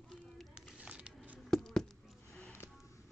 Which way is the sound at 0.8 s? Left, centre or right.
Centre.